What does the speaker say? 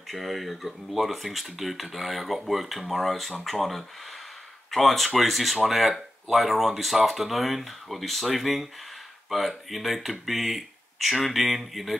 Okay, I've got a lot of things to do today. I've got work tomorrow, so I'm trying to try and squeeze this one out later on this afternoon or this evening. But you need to be tuned in. You need